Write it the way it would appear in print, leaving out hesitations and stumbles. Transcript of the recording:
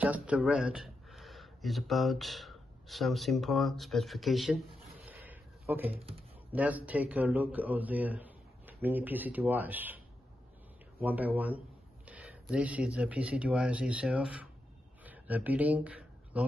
Just read is about some simple specification. Okay, let's take a look at the mini PC device one by one. This is the PC device itself, the Beelink.